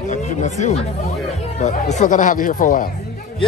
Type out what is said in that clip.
I shouldn't assume. But we're still gonna have you here for a while.